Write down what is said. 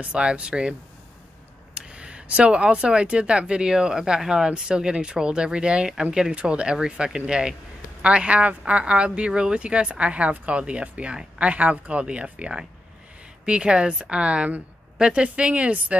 This live stream. So also I did that video about how I'm still getting trolled every day. I'm getting trolled every fucking day. I'll be real with you guys. I have called the FBI. I have called the FBI because, but the thing is.